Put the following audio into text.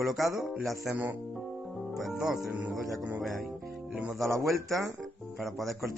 Colocado, le hacemos pues dos o tres nudos, ya como veis. Le hemos dado la vuelta para poder cortar.